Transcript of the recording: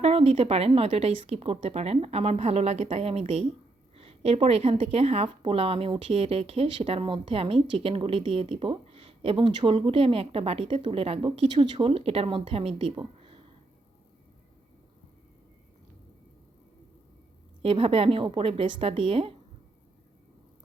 আপনারাও দিতে পারেন, নয়তো এটা স্কিপ করতে পারেন। আমার ভালো লাগে তাই আমি দেই। এরপর এখান থেকে হাফ পোলাও আমি উঠিয়ে রেখে সেটার মধ্যে আমি চিকেনগুলি দিয়ে দিব এবং ঝোলগুলি আমি একটা বাটিতে তুলে রাখবো। কিছু ঝোল এটার মধ্যে আমি দিব। এভাবে আমি ওপরে ব্রেস্তা দিয়ে।